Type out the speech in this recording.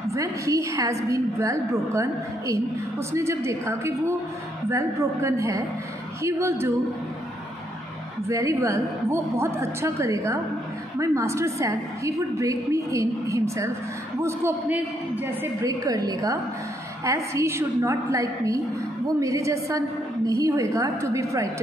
When he has been well broken in, उसने जब देखा कि वो वेल ब्रोकन है, he will do very well, वो बहुत अच्छा करेगा। My master said he would break me in himself, वो उसको अपने जैसे ब्रेक कर लेगा। As he should not like me, वो मेरे जैसा नहीं होएगा, to be frightened.